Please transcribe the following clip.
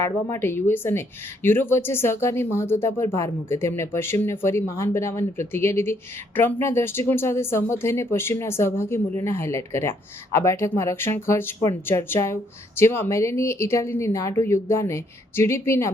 ટાળવા માટે યુએસ અને યુરોપ વચ્ચે સહકારની મહત્વતા પર ભાર મૂક્યો. તેમણે પશ્ચિમને ફરી મહાન બનાવવાની પ્રતિજ્ઞા લીધી, ટ્રમ્પના દ્રષ્ટિકોણ સાથે સહમત થઈને પશ્ચિમના સહભાગી મૂલ્યોને હાઇલાઇટ કર્યા. આ બેઠકમાં રક્ષણ ખર્ચ પણ ચર્ચાયો, જેમાં મેલોનીએ ઇટાલીની નાટો યોગદાનને જીડીપીના